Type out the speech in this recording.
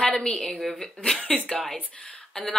I had a meeting with those guys, and then